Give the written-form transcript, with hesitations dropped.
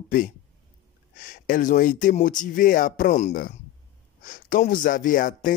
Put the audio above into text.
Elles ont été motivées à apprendre. Quand vous avez atteint